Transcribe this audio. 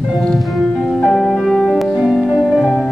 (no speech)